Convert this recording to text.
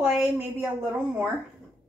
Clay, maybe a little more.